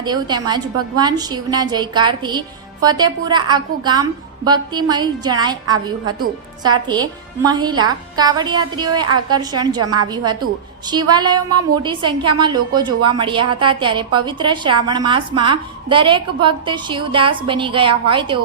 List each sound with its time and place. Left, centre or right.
0.0 s a woman's voice: centre
9.8 s a woman's voice: right
10.8 s a woman's voice: centre